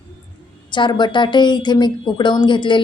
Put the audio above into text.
4 बटाटे इथे मी उकडवून घेतलेले.